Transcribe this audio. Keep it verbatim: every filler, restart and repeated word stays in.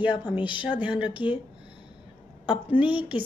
ये आप हमेशा ध्यान रखिए, अपने किसी।